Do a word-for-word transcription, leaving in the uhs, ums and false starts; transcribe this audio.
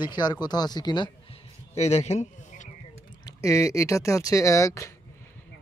দেখি আর কোথাও আছে কিনা। এই দেখেন, এটাতে হচ্ছে এক।